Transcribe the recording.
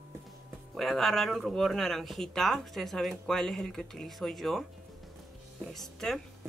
Voy a agarrar un rubor naranjita. Ustedes saben cuál es el que utilizo yo. Este.